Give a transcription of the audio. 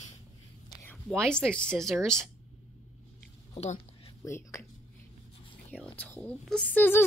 Why is there scissors? Hold on. Wait, okay. Here, let's hold the scissors.